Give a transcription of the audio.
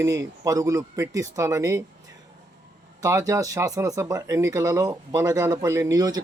పరుగులు పెట్టిస్తానని తాజా శాసనసభ ఎన్నికలలో బనగానపల్లి.